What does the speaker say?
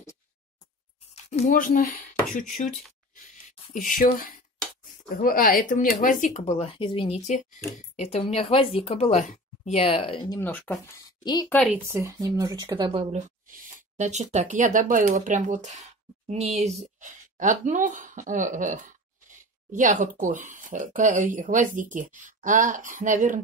Можно чуть-чуть еще... А, это у меня гвоздика была, извините. Это у меня гвоздика была. Я немножко... И корицы немножечко добавлю. Значит так, я добавила прям вот не одну ягодку гвоздики, а, наверное,